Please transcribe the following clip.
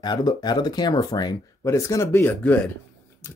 out of the camera frame, but it's going to be a good